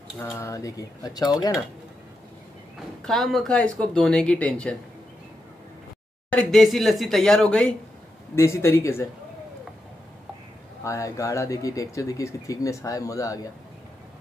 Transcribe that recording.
हाँ देखिए अच्छा हो गया ना, खामखा इसको अब धोने की टेंशन। अरे देसी लस्सी तैयार हो गई देसी तरीके से। हाय हाय गाढ़ा देखिए, टेक्सचर देखिए, इसकी थिकनेस, हाय मज़ा आ गया।